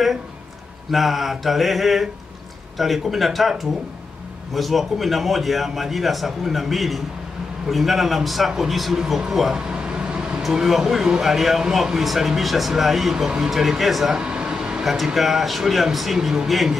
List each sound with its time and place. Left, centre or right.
0.9 s speech: centre
9.7 s air conditioning: centre
10.4 s speech: centre
14.2 s air conditioning: centre
15.1 s speech: centre